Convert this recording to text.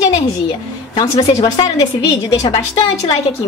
Energia. Então, se vocês gostaram desse vídeo, deixa bastante like aqui.